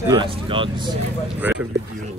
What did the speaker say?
Nice gods. Video.